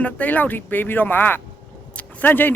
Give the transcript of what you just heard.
9သိန်းလောက်ထိပေးပြီးတော့မှစံချိန်။